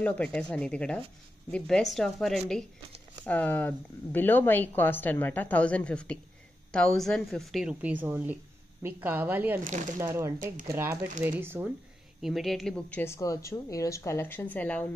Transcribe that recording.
లో పెట్టేశాను. ఇది కూడా the best offer అండి, below my cost అనమాట. 1050, 1050 rupees only. మీకు కావాలి అనుకుంటున్నారు అంటే grab it very soon, immediately book చేసుకోవచ్చు. ఈరోజు కలెక్షన్స్ ఎలా ఉన్నాయి?